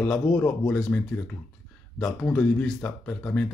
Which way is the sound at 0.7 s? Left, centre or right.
Centre.